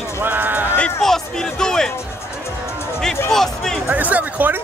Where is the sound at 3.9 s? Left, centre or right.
Right.